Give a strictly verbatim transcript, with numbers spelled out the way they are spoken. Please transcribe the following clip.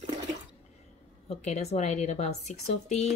Okay, that's what I did, about six of these.